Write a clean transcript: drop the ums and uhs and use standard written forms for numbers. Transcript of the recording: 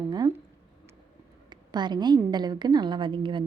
பாருங்கள், இந்த அளவுக்கு நல்லா வதங்கி வந்து.